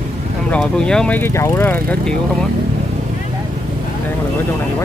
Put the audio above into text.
Năm rồi Phương nhớ mấy cái chậu đó cả triệu không á. Đang lựa chỗ này quá.